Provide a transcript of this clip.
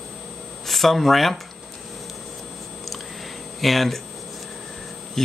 Thumb ramp, and you